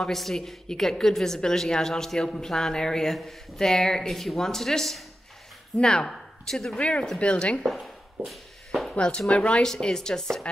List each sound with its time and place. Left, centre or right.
0.1 s a woman's voice: centre
5.8 s speech: centre
6.8 s speech: left
7.6 s a sound: centre
8.9 s speech: centre
9.7 s a woman's voice: centre